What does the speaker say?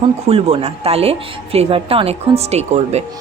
খুলবো না, তাহলে ফ্লেভারটা অনেকক্ষণ স্টে করবে।